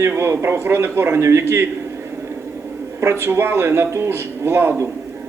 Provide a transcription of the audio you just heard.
Правоохоронних органів, які працювали на ту ж владу.